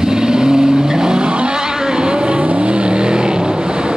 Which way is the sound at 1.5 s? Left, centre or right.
Right.